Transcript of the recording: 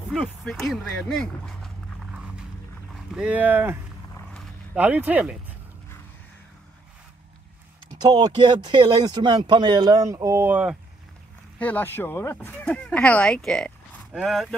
Fluffig inredning. Det här är ju trevligt. Taket, hela instrumentpanelen och hela köret. I like it. Det